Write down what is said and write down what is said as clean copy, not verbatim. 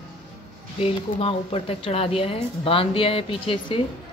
Bell को वहाँ ऊपर तक चढ़ा दिया है, बांध दिया है पीछे से।